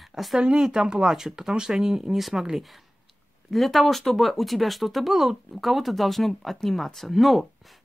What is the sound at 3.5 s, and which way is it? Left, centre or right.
Speech, centre.